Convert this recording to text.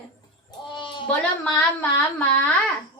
বলো মা মা মা।